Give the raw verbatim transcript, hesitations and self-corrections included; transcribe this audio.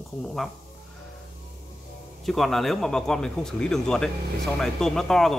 Không đúng lắm. Chứ còn là nếu mà bà con mình không xử lý đường ruột ấy thì sau này tôm nó to rồi.